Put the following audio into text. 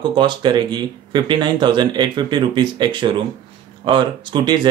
आपको कॉस्ट करेगी 59,850 rupees ex showroom और स्कूटी।